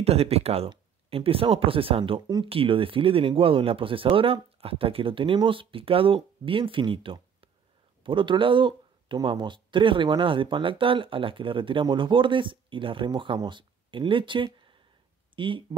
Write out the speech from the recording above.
De pescado. Empezamos procesando un kilo de filete de lenguado en la procesadora hasta que lo tenemos picado bien finito. Por otro lado, tomamos 3 rebanadas de pan lactal a las que le retiramos los bordes y las remojamos en leche y